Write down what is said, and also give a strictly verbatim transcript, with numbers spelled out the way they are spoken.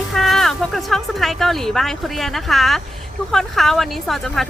ค่ะพบกับช่องสะใภ้เกาหลี by Korea นะคะ ทุกคนคะวันนี้ซอจะพา